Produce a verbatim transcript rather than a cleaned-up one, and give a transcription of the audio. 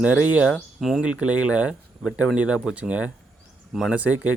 நிறைய மூங்கில் கிளைகளை வெட்ட வேண்டியதாக போச்சுங்க. மனசே கேட்க.